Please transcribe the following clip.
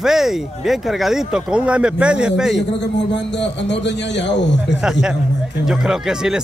Fey, bien cargadito, con un AMP, dije, Fey. Yo creo que mejor va a andar ordeñar ya, vos. Yo creo que sí le